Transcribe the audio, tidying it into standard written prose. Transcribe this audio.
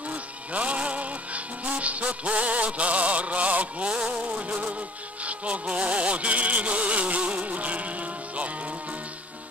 Друзья и все то дорогое, что Родиной люди зовут.